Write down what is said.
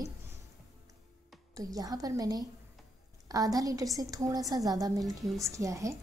तो यहाँ पर मैंने आधा लीटर से थोड़ा सा ज़्यादा मिल्क यूज़ किया है।